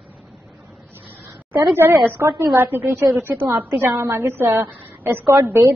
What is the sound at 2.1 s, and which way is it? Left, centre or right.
A woman's voice, right.